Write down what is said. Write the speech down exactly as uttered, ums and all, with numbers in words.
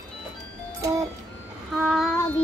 तर हा.